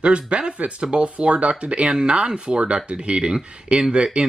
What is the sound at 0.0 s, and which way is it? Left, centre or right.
Speech, right.